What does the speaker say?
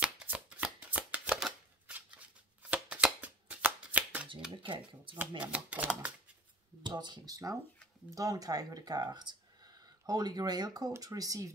Eens even kijken wat er nog meer mag komen. Dat ging snel. Dan krijgen we de kaart Holy Grail Code. Receive.